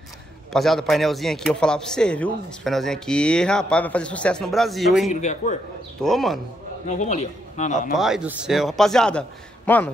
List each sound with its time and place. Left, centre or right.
0.5 s speech: centre
5.1 s a man's voice: left
6.0 s speech: centre
6.9 s a man's voice: left
7.9 s a man's voice: centre